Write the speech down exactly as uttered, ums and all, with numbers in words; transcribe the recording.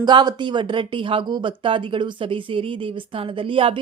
ಗಂಗಾವತಿ ವಡ್ರಟ್ಟಿ ಹಾಗೂ ಭಕ್ತಾದಿಗಳು ಸಭೆ ಸೇರಿ ದೇವಸ್ಥಾನದಲ್ಲಿ.